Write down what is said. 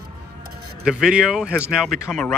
The video has now become a